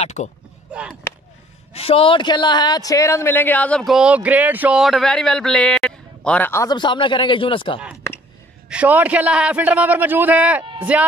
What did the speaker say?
को शॉट खेला है, 6 रन मिलेंगे आजम को। Great shot, very well played. और आजम सामना करेंगे यूनस का। शॉट खेला है, फील्डर वहां पर मौजूद है।